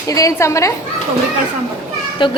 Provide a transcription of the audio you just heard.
ಇದೇನು ಸಾಂಬಾರ? ತೊಗರಿಕಾಳು ಸಾಂಬಾರು.